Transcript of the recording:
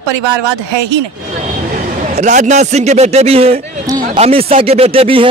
परिवारवाद है ही नहीं। राजनाथ सिंह के बेटे भी हैं, अमित शाह के बेटे भी हैं।